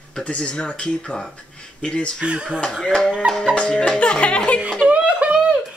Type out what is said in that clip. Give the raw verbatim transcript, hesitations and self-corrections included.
But this is not K-pop. It is V-pop. S B nineteen.